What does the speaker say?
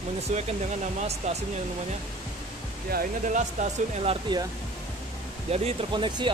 Menyesuaikan dengan nama stasiunnya teman-teman ya. Ya, ini adalah stasiun LRT ya. Jadi terkoneksi.